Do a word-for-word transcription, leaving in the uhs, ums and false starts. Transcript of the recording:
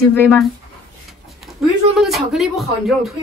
心扉吗？不是说那个巧克力不好，你让我推。